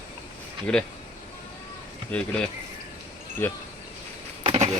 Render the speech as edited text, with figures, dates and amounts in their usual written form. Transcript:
इकडे ये, इकडे ये, ये.